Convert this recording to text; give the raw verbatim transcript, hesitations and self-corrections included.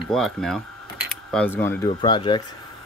Block now. If I was going to do a project.